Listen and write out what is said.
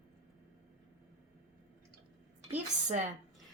І все.